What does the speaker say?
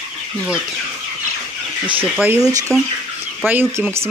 Вот. Еще поилочка. Поилки максимально.